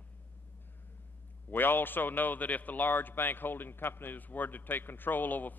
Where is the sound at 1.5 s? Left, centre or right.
Left.